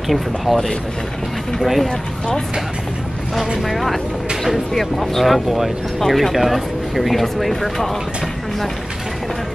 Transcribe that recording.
Came for the holidays, I think. I think they already have fall stuff. Oh my god. Should this be a fall shop? Oh boy. Here we go. Here we go. You just wait for fall. I'm about to check it out.